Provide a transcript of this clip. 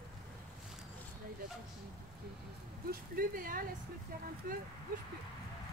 Là, il attend qu'il Bouge plus, Béa, laisse-le faire un peu. Bouge plus.